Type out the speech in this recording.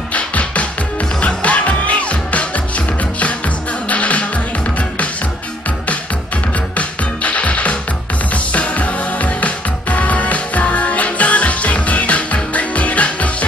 A revelation of the truth that captures of my mind. We're gonna shake it up, break it up.